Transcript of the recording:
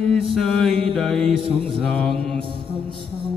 Rơi đầy xuống dòng sông sâu.